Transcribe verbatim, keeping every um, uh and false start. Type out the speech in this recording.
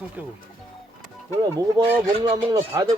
성격으로. 그래 먹어봐. 먹나 안 먹나 봐야 될.